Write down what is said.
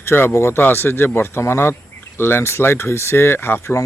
নিশ্চয় অৱগত আছে যে বৰ্তমানত লেণ্ডশ্লাইড হৈছে হাফলং।